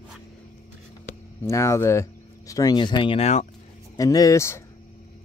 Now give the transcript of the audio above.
Now the string is hanging out, and this